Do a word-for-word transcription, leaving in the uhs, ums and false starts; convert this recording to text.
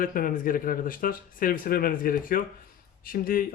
Etmememiz gerekir arkadaşlar. Servise vermemiz gerekiyor. Şimdi.